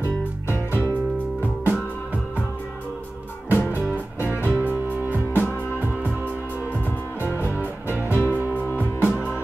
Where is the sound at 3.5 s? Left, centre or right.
Left.